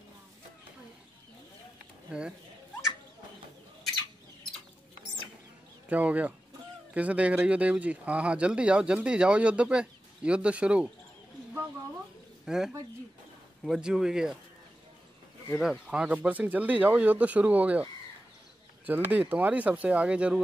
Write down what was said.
है। क्या हो गया? किसे देख रही हो देवी जी? हाँ हाँ जल्दी जाओ, जल्दी जाओ, युद्ध पे, युद्ध शुरू है। बज्जू भी गया इधर। हाँ गब्बर सिंह जल्दी जाओ, युद्ध शुरू हो गया, जल्दी, तुम्हारी सबसे आगे जरूर।